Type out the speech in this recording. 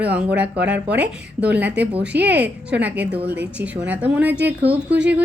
অঙ্গরাগ করার পরে দোলনাতে বসিয়ে সোনাকে দোল দিচ্ছি। সোনা তো মনে হচ্ছে খুব খুশি।